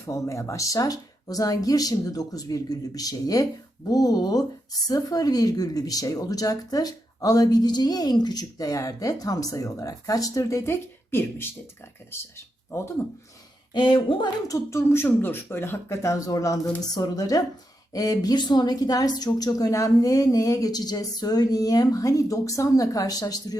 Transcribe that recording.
Olmaya başlar. O zaman gir şimdi 9 virgüllü bir şeyi. Bu 0 virgüllü bir şey olacaktır. Alabileceği en küçük değerde tam sayı olarak kaçtır dedik? 1'miş dedik arkadaşlar. Oldu mu? Umarım tutturmuşumdur böyle hakikaten zorlandığınız soruları. Bir sonraki ders çok çok önemli. Neye geçeceğiz söyleyeyim. Hani 90'la karşılaştırıyor.